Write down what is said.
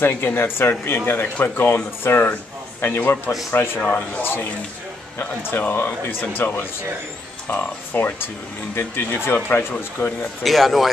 Thinking that third, you got that quick goal in the third, and you were putting pressure on, it seemed, at least until it was 4-2. I mean, did you feel the pressure was good in that third? Yeah, no,